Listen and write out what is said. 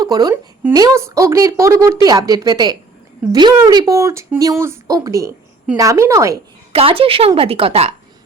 করুন নিউজ অগ্নির পরবর্তী আপডেট পেতে। Bureau report, news অগ্নি। নামে নয়, কাজের সাংবাদিকতা।